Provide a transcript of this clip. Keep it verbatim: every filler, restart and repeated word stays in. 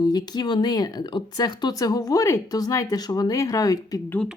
Які вони, от це хто це говорить, то знайте, що вони грають під дудку.